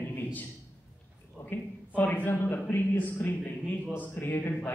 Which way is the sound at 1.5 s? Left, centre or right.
Left.